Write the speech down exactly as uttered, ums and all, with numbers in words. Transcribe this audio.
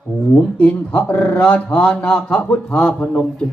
โอมอินทราชานาคพุทธาพนมจุ